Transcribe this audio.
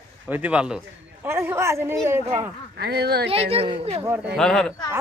ওইটি ভালো। আমি। ধর ধর।